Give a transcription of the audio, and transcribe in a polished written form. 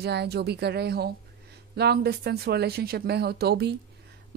जाए जो भी कर रहे हो, long distance relationship में हो तो भी।